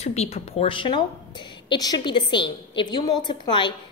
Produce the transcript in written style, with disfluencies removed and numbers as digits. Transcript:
To be proportional, it should be the same. If you multiply